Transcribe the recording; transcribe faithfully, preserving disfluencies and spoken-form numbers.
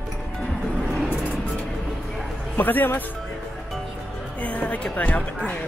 Makasih ya, Mas. Ya, kita nyampe nih.